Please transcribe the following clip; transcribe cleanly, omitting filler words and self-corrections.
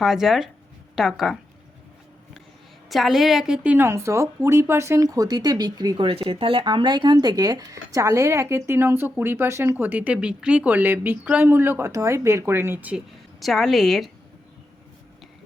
হাজার টাকা। চালের 1/3 অংশ 20% ক্ষতিতে বিক্রি করেছে। তাহলে আমরা এখান থেকে চালের 1/3 অংশ 20% ক্ষতিতে বিক্রি করলে বিক্রয় মূল্য কত হয় বের করে নিচ্ছি। চালের